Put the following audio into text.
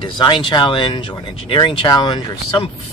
Design challenge or an engineering challenge or some